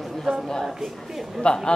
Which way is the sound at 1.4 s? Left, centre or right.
Left.